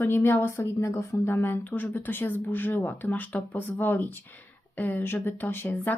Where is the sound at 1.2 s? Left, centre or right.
Left.